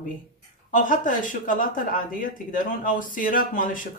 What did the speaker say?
أو حتى الشوكولاتة العادية تقدرون، أو ال syrup مال الشوكولاتة.